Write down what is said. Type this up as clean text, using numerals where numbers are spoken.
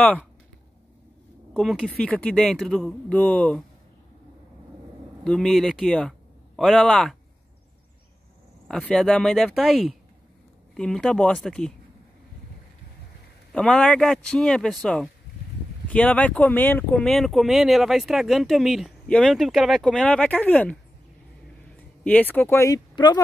Ó, como que fica aqui dentro do milho aqui, ó. Olha lá. A filha da mãe deve estar aí. Tem muita bosta aqui. É uma largatinha, pessoal. Que ela vai comendo, comendo, comendo e ela vai estragando teu milho. E ao mesmo tempo que ela vai comendo, ela vai cagando. E esse cocô aí provavelmente